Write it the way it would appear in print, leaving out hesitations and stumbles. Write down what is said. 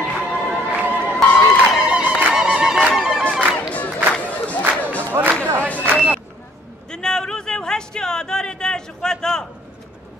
Di Newrozê û 8 Adarê de ji xwe da.